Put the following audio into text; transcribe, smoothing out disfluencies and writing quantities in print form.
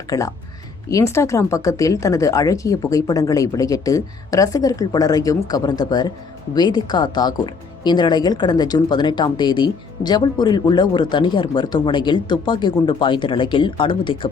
பார்க்கலாம். இன்ஸ்டாகிராம் பக்கத்தில் தனது அழகிய புகைப்படங்களை வெளியிட்டு ரசிகர்கள் பலரையும் கவர்ந்தவர் வேதிகா தாகூர். இந்த நிலையில் கடந்த ஜூன் 18ஆம் தேதி ஜபல்பூரில் உள்ள ஒரு தனியார் மருத்துவமனையில் துப்பாக்கி குண்டு பாய்ந்த நிலையில் அனுமதிக்கப்பட்டார்.